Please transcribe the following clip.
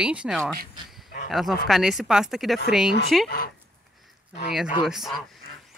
Né, ó. Elas vão ficar nesse pasto aqui da frente. Vem as duas.